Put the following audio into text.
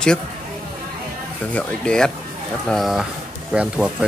Chiếc thương hiệu XDS rất là quen thuộc với.